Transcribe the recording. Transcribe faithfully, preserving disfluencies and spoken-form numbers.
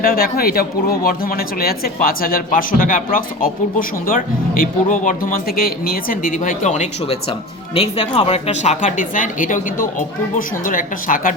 এটাও দেখো, এটা পূর্ব বর্ধমানে চলে যাচ্ছে, পাঁচ হাজার পাঁচশো টাকা অ্যাপ্রক্স। অপূর্ব সুন্দর, এই পূর্ব বর্ধমান থেকে নিয়েছেন দিদিভাইকে অনেক শুভেচ্ছা। নেক্সট দেখো, আবার একটা শাখার ডিজাইন, এটাও কিন্তু অপূর্ব সুন্দর একটা শাখার।